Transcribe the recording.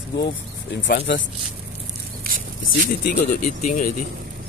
Go in front first. You see Titi go to eating already.